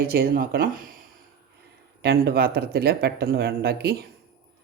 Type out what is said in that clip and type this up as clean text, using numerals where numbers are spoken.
ചെയ്ത് നോക്കണം. രണ്ട് പാത്രത്തിൽ പെട്ടെന്ന് ഉണ്ടാക്കി.